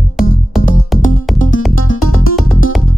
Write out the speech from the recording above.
(no speech)